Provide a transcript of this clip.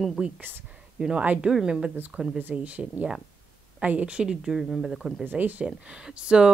Weeks. You know, I do remember this conversation. Yeah, I actually do remember the conversation. So.